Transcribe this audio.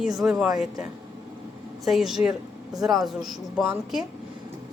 І зливаєте цей жир зразу ж в банки.